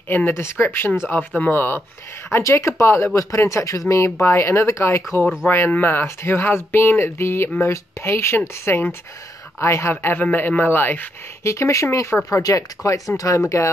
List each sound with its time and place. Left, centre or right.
0.1 s speech: left
10.1 s speech: left
11.4 s speech: left
12.3 s speech: left